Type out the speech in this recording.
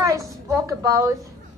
I spoke about.